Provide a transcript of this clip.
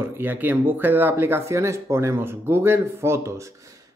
Y aquí en búsqueda de aplicaciones ponemos Google Fotos.